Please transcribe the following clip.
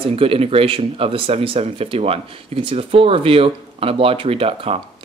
And good integration of the 7751. You can see the full review on ablogtoread.com.